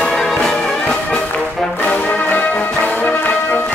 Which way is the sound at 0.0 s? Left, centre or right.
Centre.